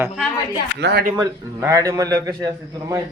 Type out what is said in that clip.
हा, बरं द्या. नाडी म्हणल्यावर कशी असते तुला माहिती?